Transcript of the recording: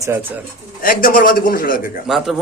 আচ্ছা আচ্ছা। একদম মাদি 1500 টাকা কাকা। মাত্র।